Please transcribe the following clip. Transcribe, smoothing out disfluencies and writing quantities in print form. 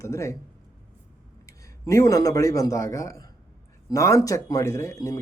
ಅಂತಂದರೆ, ನೀವು ನನ್ನ ಬಳಿ ಬಂದಾಗ ನಾನು ಚೆಕ್ ಮಾಡಿದರೆ ನಿಮಗೆ.